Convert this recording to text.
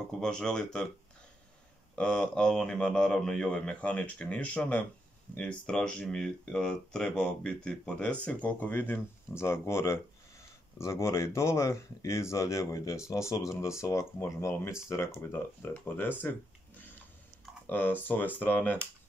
Ako baš želite. Ali on ima naravno i ove mehaničke nišane i stražnji mi trebao biti podesiv, koliko vidim, za gore i dole i za lijevo i desno. Ali s obzirom da se ovako može malo micati, rekao bi da je podesiv. S ove strane.